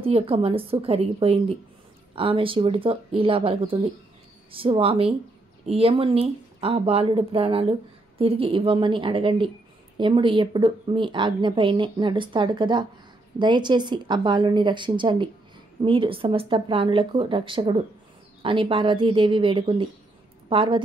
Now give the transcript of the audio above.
యొక్క మనస్సు కరిగిపోయింది. ఆమె శివుడితో ఇలా పలుకుతుంది: స్వామి, యముణ్ణి ఆ బాలుడు ప్రాణాలు తిరిగి ఇవ్వమని అడగండి. యముడు ఎప్పుడు మీ ఆజ్ఞపైనే నడుస్తాడు కదా. దయచేసి ఆ బాలుని రక్షించండి. మీరు సమస్త ప్రాణులకు రక్షకుడు అని పార్వతీదేవి వేడుకుంది. పార్వతీ.